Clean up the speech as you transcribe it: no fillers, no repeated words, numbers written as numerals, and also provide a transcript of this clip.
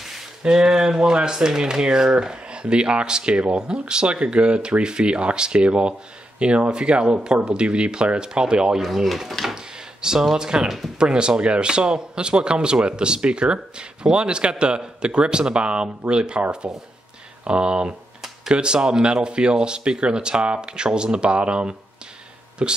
And one last thing in here, the aux cable. Looks like a good 3 feet aux cable. You know, if you got a little portable DVD player, it's probably all you need. So let's kind of bring this all together. So that's what comes with the speaker. For one, it's got the grips on the bottom, really powerful. Good solid metal feel, speaker on the top, controls on the bottom. Looks